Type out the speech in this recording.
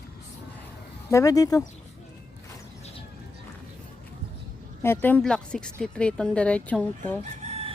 Bebe, dito. Ito yung Block 63, itong diretsong to.